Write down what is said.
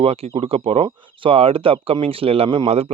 உருவாக்கி கொடுக்க போகிறோம். ஸோ அடுத்த அப்கமிங்ஸில் எல்லாமே மதர்.